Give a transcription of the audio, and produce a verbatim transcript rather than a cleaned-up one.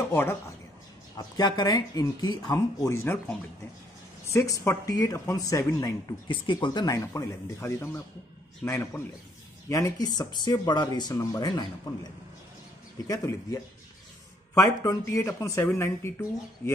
Order आ गया। अब क्या करें, इनकी हम ओरिजिनल फॉर्म लिखते हैं। Six forty eight upon seven nine two किसके इक्वल था, nine upon eleven. दिखा देता हूं मैं आपको, nine upon eleven, यानी कि सबसे बड़ा रेशनल नंबर है nine upon eleven, ठीक है। तो लिख दिया। Five twenty eight upon seven ninety two, ये।